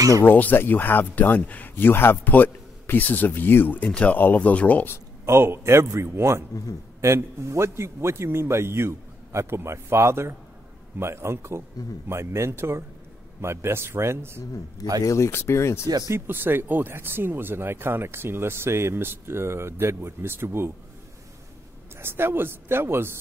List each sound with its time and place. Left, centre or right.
0.2 s speech: left
5.2 s speech: right
15.0 s speech: left
16.1 s speech: right
21.9 s speech: right